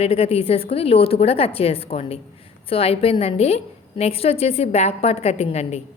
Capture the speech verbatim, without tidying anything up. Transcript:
సపరేట్గా తీసేసుకుని లోతు కూడా కట్ చేసుకోండి. సో అయిపోయిందండి. నెక్స్ట్ వచ్చేసి back part cutting అండి.